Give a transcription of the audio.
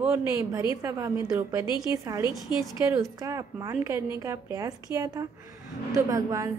ने भरी सभा में द्रौपदी की साड़ी खींचकर उसका अपमान करने का प्रयास किया था, तो भगवान।